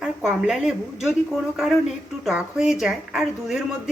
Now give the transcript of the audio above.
আর কমলা লেবু যদি কোনো কারণে একটু টক হয়ে যায় আর দুধের মধ্যে।